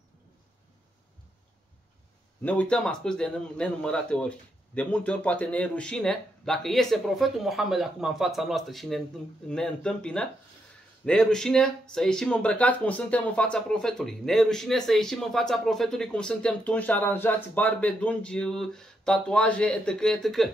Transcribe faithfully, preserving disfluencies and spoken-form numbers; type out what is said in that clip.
Ne uităm, am spus de nenumărate ori. De multe ori poate ne e rușine dacă iese profetul Muhammed acum în fața noastră și ne, ne întâmpină, ne e rușine să ieșim îmbrăcați cum suntem în fața profetului. Ne e rușine să ieșim în fața profetului cum suntem tunși, aranjați, barbe, dungi, tatuaje, et cetera, et cetera.